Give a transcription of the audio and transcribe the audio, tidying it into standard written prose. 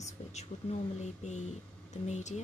Which would normally be the media.